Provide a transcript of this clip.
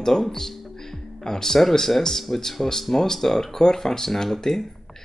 Models, our services, which host most of our core functionality,